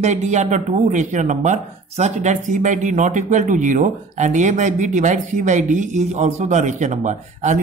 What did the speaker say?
By d are the two rational number such that c by d not equal to 0 and a by b divide c by d is also the rational number, and.